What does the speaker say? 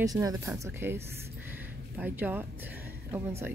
Here's another pencil case by Jot. Opens like